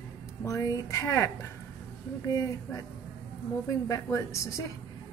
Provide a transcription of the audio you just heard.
My tab, okay, but moving backwards, you see?